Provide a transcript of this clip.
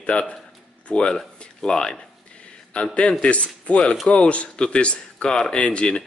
That fuel line. And then this fuel goes to this car engine.